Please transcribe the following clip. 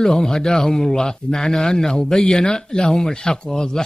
كلهم هداهم الله، بمعنى أنه بين لهم الحق ووضح.